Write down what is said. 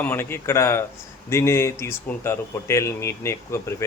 మనకి ఇక్కడ దీన్ని తీసుకుంటారు. పొట్టేలు మీట్ని ఎక్కువ ప్రిఫర్.